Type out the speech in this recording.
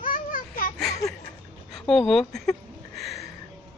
Ого.